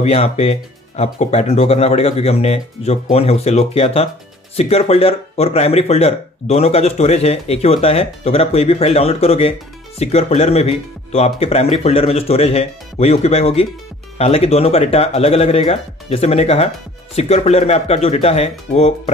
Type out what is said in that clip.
अब यहाँ पे आपको पैटर्न ड्रॉ करना पड़ेगा क्योंकि हमने जो फोन है उसे लॉक किया था। सिक्योर फोल्डर और प्राइमरी फोल्डर दोनों का जो स्टोरेज है एक ही होता है। तो अगर आप कोई भी फाइल डाउनलोड करोगे सिक्योर फोल्डर में भी तो आपके प्राइमरी फोल्डर में जो स्टोरेज है वही ऑक्यूपाई होगी। हालांकि दोनों का डेटा अलग अलग रहेगा। जैसे मैंने कहा सिक्योर फोल्डर में आपका जो डेटा है वो